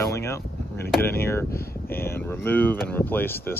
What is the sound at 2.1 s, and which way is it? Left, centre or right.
Speech, centre.